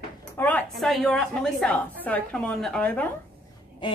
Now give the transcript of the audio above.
All right, so you're up, Melissa. So come on over.